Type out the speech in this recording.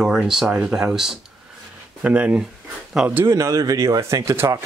Door inside of the house. And then I'll do another video, I think, to talk